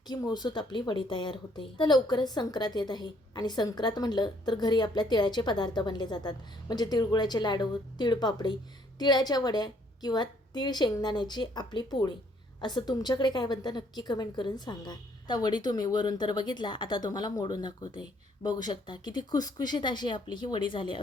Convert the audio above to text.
की मौसूत आपली वडी तयार होते. तर लवकरच संक्रांत येत आहे आणि संक्रांत म्हटलं तर घरी आपल्या तिळाचे पदार्थ बनले जातात, म्हणजे तिळगुळाचे लाडू, तीळपापडी, तिळाच्या वड्या किंवा तीळ शेंगदाण्याची आपली पोळी. असं तुमच्याकडे काय बनतं नक्की कमेंट करून सांगा. आता वडी तुम्ही वरून तर बघितला, आता तुम्हाला मोडून दाखवते. बघू शकता किती खुसखुशीत अशी आपली ही वडी झाली.